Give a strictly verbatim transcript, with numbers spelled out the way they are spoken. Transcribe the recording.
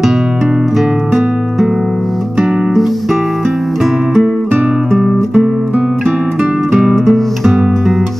(no speech)